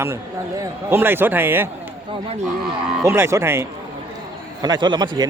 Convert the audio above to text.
ามหนึ่ง นั่นแหละ ผมไล่สดให้เด้ เข้ามานี่อยู่นี่ ผมไล่สดให้ คันไลฟ์สดแล้วมันสิเห็น